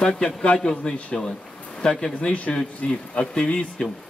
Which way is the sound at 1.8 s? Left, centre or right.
Left.